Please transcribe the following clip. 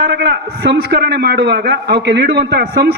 ಆಹಾರಗಳ ಸಂಸ್ಕರಣೆ ಮಾಡುವಾಗ ಅವಕ್ಕೆ ನೀಡುವಂತಹ.